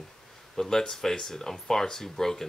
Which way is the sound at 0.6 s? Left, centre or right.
Centre.